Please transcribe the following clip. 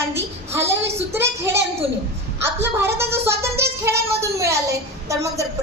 गांधी हलवी सूत्रे खेड्यांतून. आपलं भारताचं स्वातंत्र्यच खेड्यांमधून मिळालंय, तर मग जर.